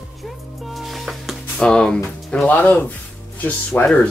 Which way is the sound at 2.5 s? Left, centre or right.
Left.